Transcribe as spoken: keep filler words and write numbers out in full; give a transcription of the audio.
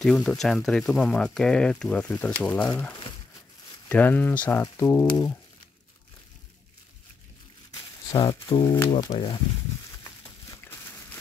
Jadi untuk center itu memakai dua filter solar dan satu satu apa ya?